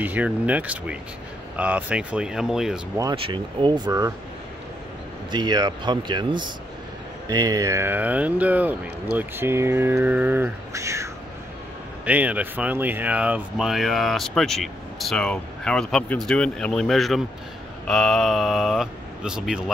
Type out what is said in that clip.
Here next week. Thankfully, Emily is watching over the pumpkins. And let me look here. And I finally have my spreadsheet. So how are the pumpkins doing? Emily measured them. This will be the